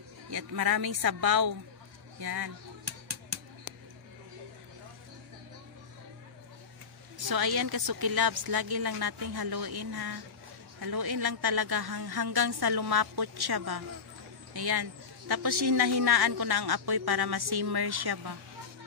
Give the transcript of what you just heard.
Yan, maraming sabaw. Yan. So ayan Kasuki Loves, lagi lang nating haluin ha. Haluin lang talaga hanggang sa lumapot siya ba. Ayan. Tapos hinahinaan ko na ang apoy para masimmer siya ba.